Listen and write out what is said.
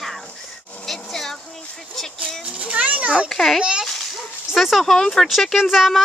House. It's a home for chickens. I know. Okay. Is this a home for chickens, Emma?